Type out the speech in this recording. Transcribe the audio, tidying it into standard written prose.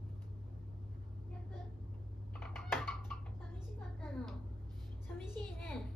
ジャンプ。寂しかったの。寂しいね。